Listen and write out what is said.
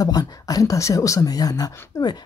Dabcan arrintaasi ay u sameeyaanna.